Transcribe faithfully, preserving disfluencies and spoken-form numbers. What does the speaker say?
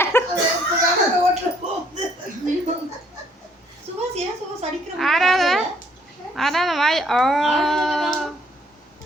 ரோட்ல போகுது. சுகாஸ், ஏன் சுகாஸ் அடிக்கிற? ஆராதனா, ஆராதனா, வாய் ஆ.